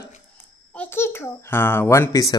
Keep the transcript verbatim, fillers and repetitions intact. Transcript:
एक ही ठो। हाँ, वन पीस है।